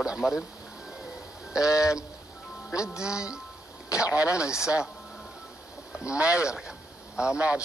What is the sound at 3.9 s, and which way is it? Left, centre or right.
Speech, left.